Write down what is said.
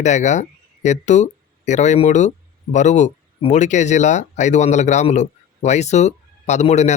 డేగ ఎత్తు 23, బరువు 3 కేజీల 500 గ్రాములు, వయసు 13 నెలలు.